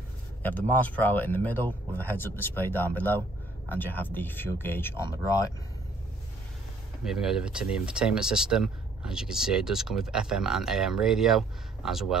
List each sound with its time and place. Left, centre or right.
0.4 s speech: centre
7.1 s speech: centre